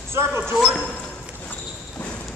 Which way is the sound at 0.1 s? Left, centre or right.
Right.